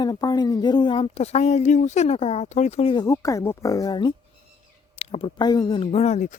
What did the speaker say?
અને પાણીની જરૂર આમ તો સાયા જેવું છે ને કે આ થોડી થોડી તો હુકાય બપોરની. આપણે પાયું તો ઘણા દી.